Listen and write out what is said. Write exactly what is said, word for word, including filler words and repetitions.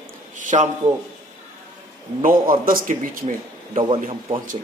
शाम को नौ और दस के बीच में डबवाली हम पहुंचेंगे।